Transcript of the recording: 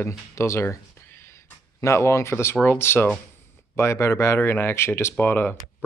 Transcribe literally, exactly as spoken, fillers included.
Those are not long for this world, so buy a better battery. And I actually just bought a